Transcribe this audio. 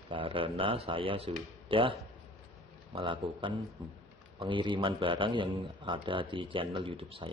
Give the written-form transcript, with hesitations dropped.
Karena saya sudah melakukan pengiriman barang yang ada di channel YouTube saya.